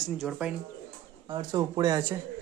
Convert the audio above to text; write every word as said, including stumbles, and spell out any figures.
জোর পাইনি, আর সব উপরে আছে।